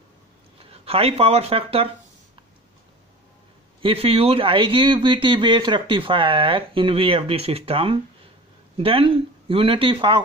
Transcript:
High power factor. If you use IGBT based rectifier in VFD system, then unity